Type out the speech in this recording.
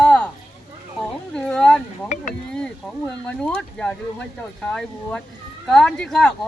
ของเดือนของปีของเมืองมนุษย์ อย่าลืมให้เจ้าชายบวชการที่ข้าขอ